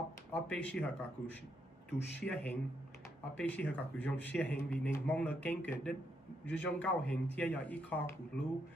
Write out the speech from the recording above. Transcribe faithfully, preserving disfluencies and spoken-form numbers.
Ở bên sĩ hợp cả cụ tu xia hình, ở bên sĩ hợp cả cụ dùng xia hình vì nên mong là kênh cái đất dùng cao hình thì giờ ít khó cụ lưu.